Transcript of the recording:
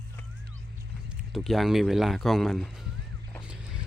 ทุกอย่างมีเวลาของมัน